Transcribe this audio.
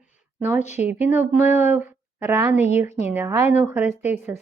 ночі він обмив рани їхні, негайно охрестився.